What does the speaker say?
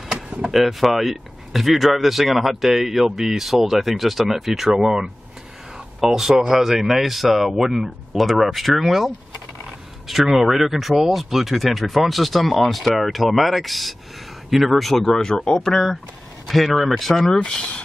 If you drive this thing on a hot day, you'll be sold, I think, just on that feature alone. Also has a nice wooden leather wrapped steering wheel, steering wheel radio controls, Bluetooth hands-free phone system, OnStar telematics, universal garage door opener, panoramic sunroofs.